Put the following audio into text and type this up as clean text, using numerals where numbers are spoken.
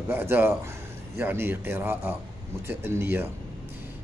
بعد يعني قراءة متأنية.